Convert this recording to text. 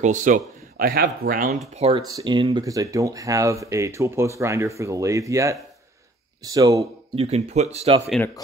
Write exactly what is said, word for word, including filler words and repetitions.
So I have ground parts in because I don't have a tool post grinder for the lathe yet. So you can put stuff in a